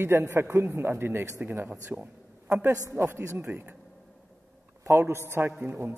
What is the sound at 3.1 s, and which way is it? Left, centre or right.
Speech, right.